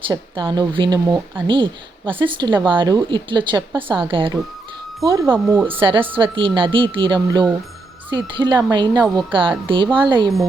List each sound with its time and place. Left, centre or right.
0.1 s speech: centre
5.6 s speech: right